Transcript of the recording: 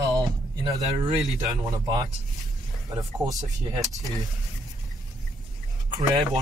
You know, they really don't want to bite. But of course, if you had to grab one.